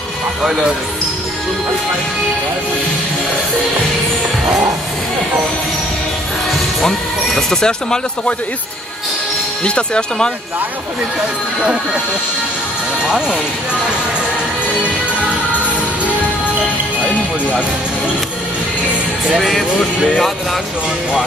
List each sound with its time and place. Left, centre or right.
0.4 s speech: centre
6.8 s speech: centre
9.7 s speech: left
11.6 s speech: right
13.0 s speech: centre
17.0 s music: left
19.3 s speech: centre